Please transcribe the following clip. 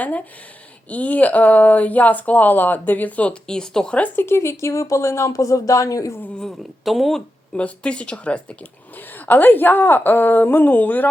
І я склала 900 і 100 хрестиків, які випали нам по завданню, і тому 1000 хрестиків. Але я минулий